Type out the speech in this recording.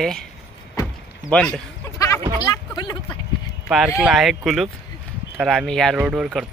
बंद. पार्कला कुलूप आहे. पार्कला आहे कुलूप, तर आम्ही ह्या रोडवर करतो.